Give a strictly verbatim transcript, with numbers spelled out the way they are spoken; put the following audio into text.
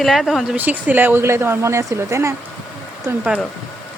তখন তুমি শিখছিলে, ওইগুলাই তোমার মনে আছিল, তাই না? তুমি পারো।